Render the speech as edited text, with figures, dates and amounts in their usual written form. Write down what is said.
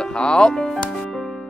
好。